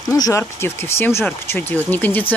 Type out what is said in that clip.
Ну, жарко, девки, всем жарко, что делать? Не кондиционер.